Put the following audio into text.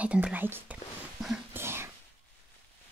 I don't like it.